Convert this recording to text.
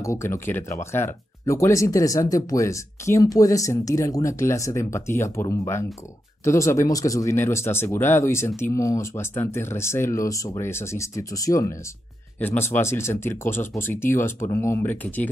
Que no quiere trabajar. Lo cual es interesante, pues, ¿quién puede sentir alguna clase de empatía por un banco? Todos sabemos que su dinero está asegurado y sentimos bastantes recelos sobre esas instituciones. Es más fácil sentir cosas positivas por un hombre que llega